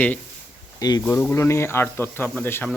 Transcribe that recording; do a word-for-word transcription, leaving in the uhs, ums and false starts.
এই গরুগুলো নিয়ে আর তথ্য আপনাদের সামনে।